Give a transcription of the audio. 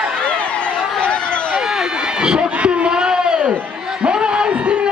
শক্তির লড়াইয়ে মনে হয়।